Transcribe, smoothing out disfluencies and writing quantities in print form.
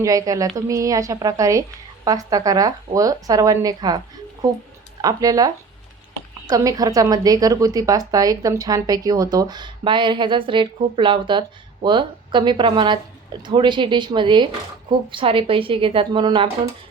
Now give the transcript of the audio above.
Enjoy केला. तुम्ही अशा प्रकारे पास्ता करा व सर्वांनी खा. खूप आपल्याला कमी खर्चामध्ये घरगुती पास्ता एकदम छानपैकी होतो. बाहेर ह्याचाच रेट खूप लावतात व कमी प्रमाणात थोडीशी डिशमध्ये खूप सारे पैसे घेतात. म्हणून आपण